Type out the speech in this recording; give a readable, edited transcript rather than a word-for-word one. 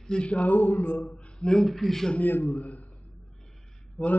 Di Saul ne uccise 1000.